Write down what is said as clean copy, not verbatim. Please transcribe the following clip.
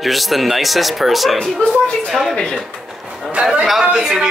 You're just the nicest person. Who's watching television? I like how you're